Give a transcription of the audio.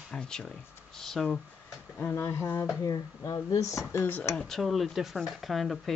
actually. So, and I have here, now this is a totally different kind of paper.